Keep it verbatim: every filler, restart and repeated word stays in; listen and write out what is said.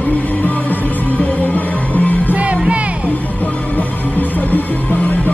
Siyempre!